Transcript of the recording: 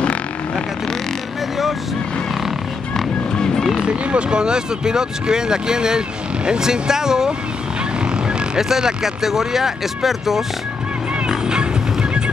La categoría intermedios. Y seguimos con estos pilotos que vienen aquí en el encintado. Esta es la categoría expertos.